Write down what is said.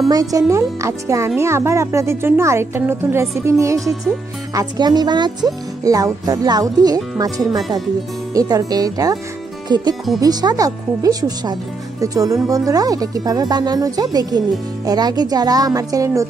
My channel. আজকে আমি আবার আপনাদের জন্য আরেকটা নতুন রেসিপি নিয়ে এসেছি। আজকে আমি বানাচ্ছি লাউ দিয়ে মাছের মাথা দিয়ে। এই তরকারিটা খেতে খুবই স্বাদ আর খুবই সুস্বাদু। তো চলুন বন্ধুরা, এটা কিভাবে বানানো যায় দেখে নিই। এর আগে যারা আমার চ্যানেল নতুন